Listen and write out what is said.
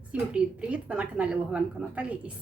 Всім привіт-привіт! Ви на каналі Луговенко Наталії, і